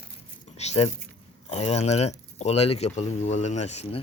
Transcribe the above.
İşte hayvanlara kolaylık yapalım, yuvalarını açsınlar.